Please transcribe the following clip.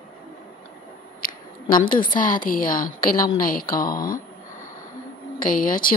Ngắm từ xa thì cây long này có cái chiều.